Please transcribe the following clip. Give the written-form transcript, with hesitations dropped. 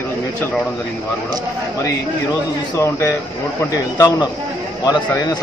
ఈరోజు మేడ్చల్ రావడం జరిగింది. వారు కూడా మరి ఈరోజు చూస్తూ ఉంటే రోడ్ పంటే వెళ్తూ ఉన్నారు. వాళ్ళకి సరైన